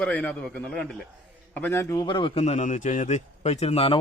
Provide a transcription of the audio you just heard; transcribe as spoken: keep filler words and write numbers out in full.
അതിനകത്ത് വെക്കുന്നുള്ളത് കണ്ടില്ലേ? അപ്പം ഞാൻ ട്യൂബർ വെക്കുന്നതിനാന്ന് വെച്ച് കഴിഞ്ഞാൽ ഇപ്പം ഇച്ചിരി നനവ്.